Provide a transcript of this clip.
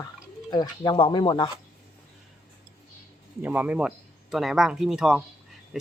เออ ยังบอกไม่หมดเนาะ ยังบอกไม่หมด ตัวไหนบ้างที่มีทอง